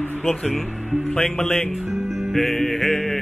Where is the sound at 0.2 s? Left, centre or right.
Centre.